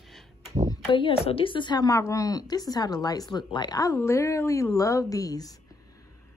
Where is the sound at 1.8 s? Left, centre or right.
Left.